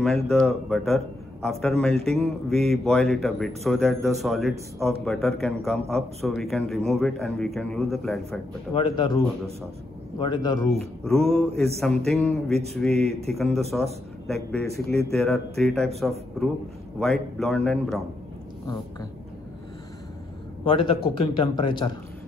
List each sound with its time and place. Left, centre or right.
0.0 s speech: centre
8.7 s a man's voice: centre
10.8 s speech: centre
20.6 s speech: left